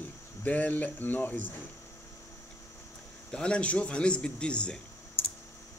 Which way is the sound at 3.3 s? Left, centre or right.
Centre.